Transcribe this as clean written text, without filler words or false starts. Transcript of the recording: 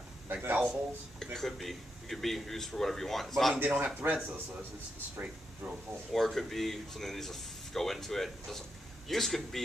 Like dowel holes? It could be. It could be used for whatever you want. It's not, But I mean, they don't have threads though, so it's just a straight drilled hole. Or it could be something that needs to go into it. Use could be.